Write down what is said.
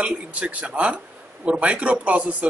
இன்ஸ்ட்ரக்ஷனா ஒரு micro processor.